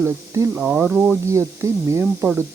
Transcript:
ஆரோக்கியத்தை மேம்படுத்தும்.